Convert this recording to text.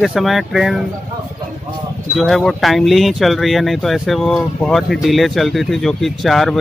के समय ट्रेन जो है वो टाइमली ही चल रही है, नहीं तो ऐसे वो बहुत ही डिले चलती थी, जो कि 4